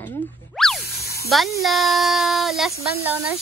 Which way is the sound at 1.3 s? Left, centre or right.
Centre.